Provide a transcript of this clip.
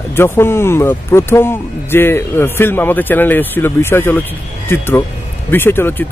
যখন প্রথম যে ফিল্ম আমাদের চ্যানেলে এসেছিল বিষয় চলচ্চিত্র।